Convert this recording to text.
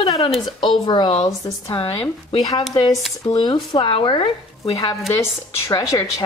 Put that on his overalls this time. We have this blue flower. We have this treasure chest.